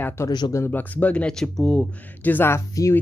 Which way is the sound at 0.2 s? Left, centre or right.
Left.